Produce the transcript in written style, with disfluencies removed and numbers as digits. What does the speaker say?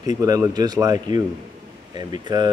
People that look just like you. And because